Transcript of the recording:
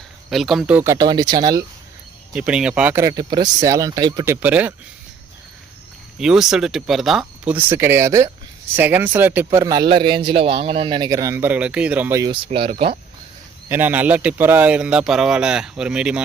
Welcome to Kattavandi channel. இப்போ நீங்கள் பார்க்குற tipper Salem type tipper, used tipper தான், புதுசு கிடையாது. செகண்ட்ஸில் டிப்பர் நல்ல ரேஞ்சில் வாங்கணும்னு நினைக்கிற நண்பர்களுக்கு இது ரொம்ப யூஸ்ஃபுல்லாக இருக்கும். ஏன்னா நல்ல டிப்பராக இருந்தால் பரவாயில்ல, ஒரு மீடியமான.